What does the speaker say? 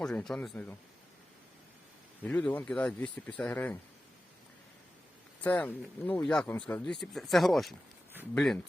Може, нічого не знайду. І люди вон кидають 250 гривень. Це, ну як вам сказати, 250, це гроші. Блін.